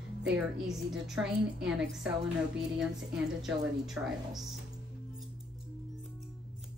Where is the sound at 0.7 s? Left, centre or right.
Centre.